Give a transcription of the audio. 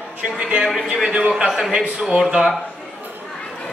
Çünkü devrimci ve demokratların hepsi orada.